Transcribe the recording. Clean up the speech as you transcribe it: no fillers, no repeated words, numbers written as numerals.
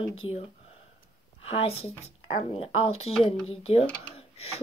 Diyor. Her şey 6 can gidiyor.